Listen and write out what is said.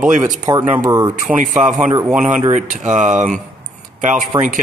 Believe it's part number 2500 100 valve spring kit.